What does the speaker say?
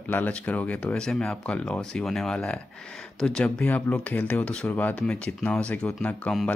लालच करोगे तो ऐसे में आपका लॉस ही होने वाला है। तो जब भी आप लोग खेलते हो तो शुरुआत में जितना हो सके उतना कम।